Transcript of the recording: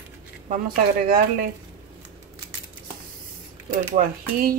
Vamos a agregarle el guajillo.